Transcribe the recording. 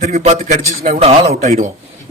திரும்பி பார்த்து கடிச்சிச்சுன்னா கூட ஆள் அவுட் ஆயிடுவோம்.